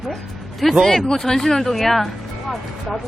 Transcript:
되지? 그럼. 그거 전신 운동이야.